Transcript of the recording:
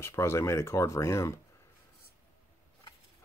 I'm surprised they made a card for him.